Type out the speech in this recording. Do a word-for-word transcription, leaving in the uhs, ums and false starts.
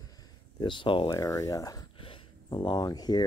This whole area along here.